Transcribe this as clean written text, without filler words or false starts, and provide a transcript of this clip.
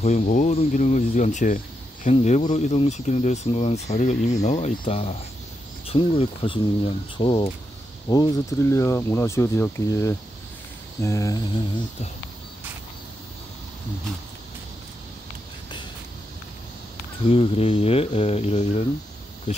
거의 모든 기능을 유지한 채 핵 내부로 이동시키는 데 성공한 사례가 이미 나와 있다. 1986년 초 오스트레일리아 모나시 대학교의 드 그레이의 이런.